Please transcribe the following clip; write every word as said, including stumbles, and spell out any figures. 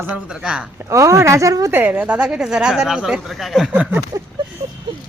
ও রাজার ভূতের, দাদা কইতেছে রাজার ভূতের।